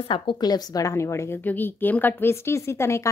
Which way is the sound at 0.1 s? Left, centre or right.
Left.